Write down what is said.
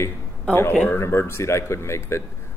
You know, or an emergency that I couldn't make that.